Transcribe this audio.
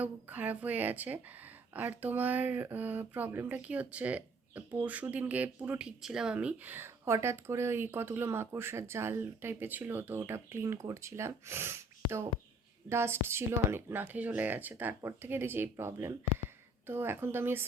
খারাপ হয়ে আছে। আর তোমার প্রবলেমটা কি হচ্ছে, পরশু দিনকে পুরো ঠিক ছিলাম আমি, হঠাৎ করে ওই কতগুলো মাকড়সার জাল টাইপের ছিল, তো ওটা ক্লিন করছিলাম, তো ডাস্ট ছিল অনেক, নাকে চলে গেছে, তারপর থেকে দেখছি এই প্রবলেম। তো এখন তো আমি।